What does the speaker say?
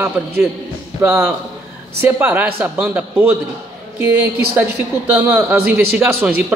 Para separar essa banda podre que está dificultando as investigações. E